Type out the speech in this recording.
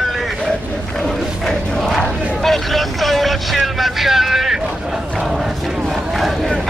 بكرة الثورة تشيل ما تخلي.